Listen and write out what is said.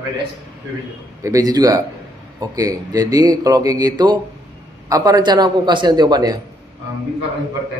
PDS, PBJ. PBJ juga. Oke, jadi kalau kayak gitu, apa rencana aku kasih nanti obatnya? Mungkin karena hipertensi.